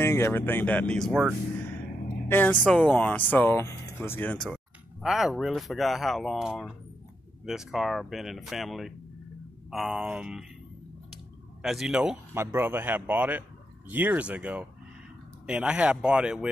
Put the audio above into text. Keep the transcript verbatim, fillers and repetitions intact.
Everything that needs work, and so on. So let's get into it. I really forgot how long this car been in the family. Um, as you know, my brother had bought it years ago, and I had bought it with.